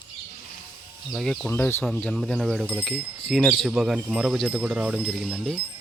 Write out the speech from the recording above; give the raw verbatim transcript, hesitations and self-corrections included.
అలాగే కొండయ్య స్వామి జన్మదిన వేడుకలకి సీనియర్స్ విభాగానికి మరొక జత కూడా రావడం జరిగిందండి.